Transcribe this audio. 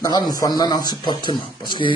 Naxan nu fan na nan supporter ma, parce que.